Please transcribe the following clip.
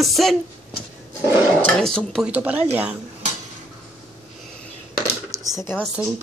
Hacer. Echar eso un poquito para allá. Sé que va a ser un